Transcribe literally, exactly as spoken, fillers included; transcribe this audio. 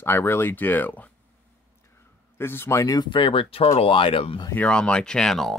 I really do. This is my new favorite turtle item here on my channel.